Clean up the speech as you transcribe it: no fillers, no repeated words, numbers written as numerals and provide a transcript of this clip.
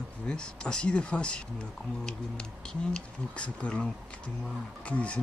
¿Ves? Así de fácil. Me la acomodo bien aquí. Tengo que sacarla un poquito más. Que dice.